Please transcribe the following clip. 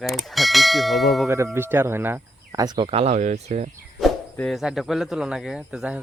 Guys, বৃষ্টি হবো হবো করে বৃষ্টি আর হয় না, আজকে কালা হয়ে হয়েছে। তে সাইডটা করলে তোলো নাকি। তো যাই হোক।